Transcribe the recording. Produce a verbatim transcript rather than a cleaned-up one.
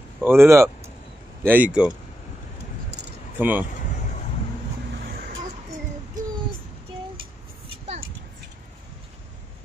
Hold it up. There you go. Come on.